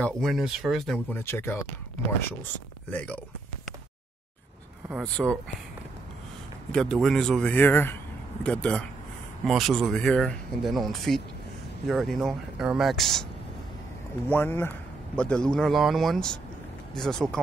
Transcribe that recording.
Out Winners first, then we're gonna check out Marshalls Lego. All right, so you got the Winners over here, you got the Marshalls over here, and then on feet, you already know Air Max 1, but the Lunarlon ones. These are so